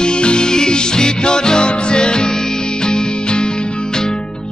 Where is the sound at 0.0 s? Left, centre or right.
Left.